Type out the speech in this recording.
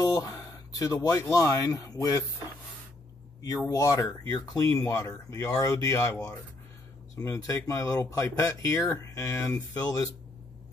To the white line with your water, your clean water, the RODI water. So I'm going to take my little pipette here and fill this